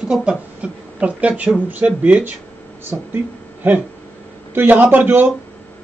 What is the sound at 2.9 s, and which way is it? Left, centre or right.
Speech, right.